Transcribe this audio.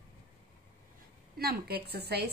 നമുക്ക് എക്സസൈസ്.